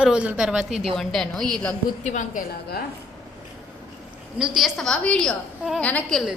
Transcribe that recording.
రోజుల తర్వాత ఇది వండాను, ఇలా గుత్తి వంకాయలాగా. నువ్వు తీస్తావా వీడియో? వెనక్కి వెళ్ళు.